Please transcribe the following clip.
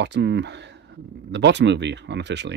The bottom movie, unofficially.